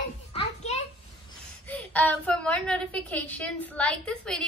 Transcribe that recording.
For more notifications, like this video.